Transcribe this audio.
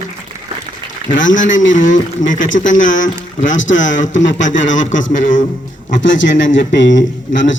రాగానే మీరు ఖచ్చితంగా రాష్ట్ర ఉత్తమ ఉపాధ్యాయుడు అవార్డు కోసం మీరు అప్లై చేయండి అని చెప్పి నన్ను.